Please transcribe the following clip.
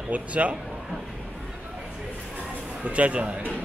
お茶？お茶じゃない。